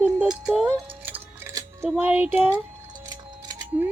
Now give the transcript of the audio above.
সুন্দর তো তোমার এটা।